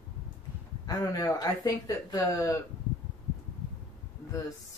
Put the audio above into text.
I don't know. I think that the